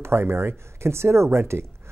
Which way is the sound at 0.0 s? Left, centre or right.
Right.